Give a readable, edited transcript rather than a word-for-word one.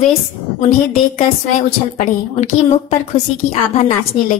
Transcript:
वे उन्हें देखकर स्वयं उछल पड़े। उनकी मुख पर खुशी की आभा नाचने लगी।